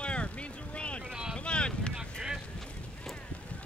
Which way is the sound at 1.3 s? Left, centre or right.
Left.